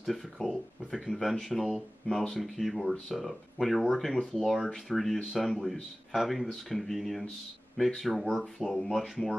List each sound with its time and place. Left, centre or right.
0.0 s speech: centre